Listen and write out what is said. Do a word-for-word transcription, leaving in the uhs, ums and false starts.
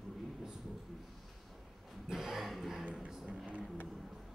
Joli, le sportif. Il partage distingué de.